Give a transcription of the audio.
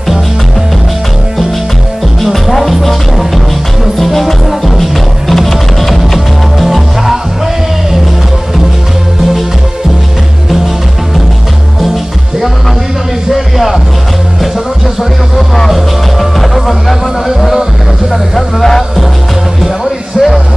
Mortales de Chilango, los Reyes de la Cumbia. Se llama Maldita Miseria. Esta noche sonido como la Norma Milán manda un saludo a mi Alejandra y a Boris.